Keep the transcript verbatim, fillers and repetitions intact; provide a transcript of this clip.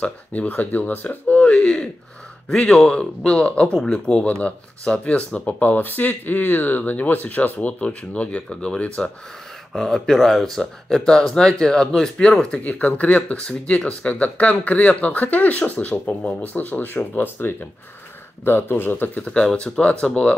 Не выходил на связь. Ну и видео было опубликовано, соответственно, попало в сеть, и на него сейчас вот очень многие, как говорится, опираются. Это, знаете, одно из первых таких конкретных свидетельств, когда конкретно, хотя я еще слышал, по-моему, слышал еще в двадцать третьем, да, тоже так, такая вот ситуация была.